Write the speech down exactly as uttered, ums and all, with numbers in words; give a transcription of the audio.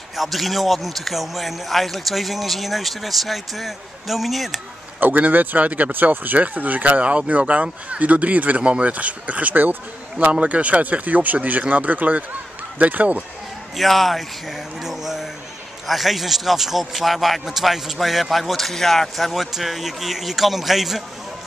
Ja, op drie nul had moeten komen en eigenlijk twee vingers in je neus de wedstrijd uh, domineerde. Ook in een wedstrijd, ik heb het zelf gezegd, dus ik herhaal het nu ook aan, die door drieëntwintig man werd gespeeld. Namelijk scheidsrechter Jobsen, die zich nadrukkelijk deed gelden. Ja, ik bedoel, uh, hij geeft een strafschop waar, waar ik mijn twijfels bij heb. Hij wordt geraakt, hij wordt, uh, je, je, je kan hem geven.